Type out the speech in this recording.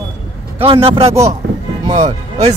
کانٛہہ نفرا گوٚو، أسۍ۔